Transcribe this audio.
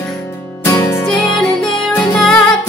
Standing there in that